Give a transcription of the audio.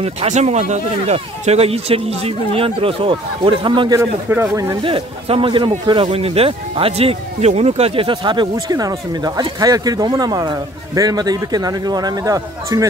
오늘 다시 한번 감사드립니다. 저희가 2022년 들어서 올해 3만 개를 목표로 하고 있는데, 3만 개를 목표로 하고 있는데 아직 이제 오늘까지 해서 450개 나눴습니다. 아직 가야 할 길이 너무나 많아요. 매일마다 200개 나누길 원합니다. 주님의